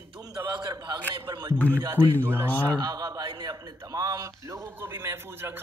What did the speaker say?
दुम दबाकर भागने पर मजबूर हो जाते हैं। दौलत शाह आगा भाई ने अपने तमाम लोगों को भी महफूज रखा।